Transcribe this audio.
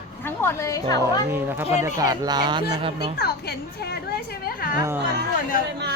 ทั้งหมดเลย ก็ ค่ะเพราะว่า นี่นะครับบรรยากาศร้านนะครับเนาะ TikTok เห็นแชร์ด้วยใช่ไหมคะ อ่า วันหมดเลยมา